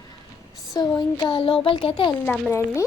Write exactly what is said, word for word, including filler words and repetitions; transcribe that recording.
So ఇంకా లోపలికి అయితే వెళ్దాం రండి.